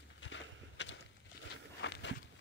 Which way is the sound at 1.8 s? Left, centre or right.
Left.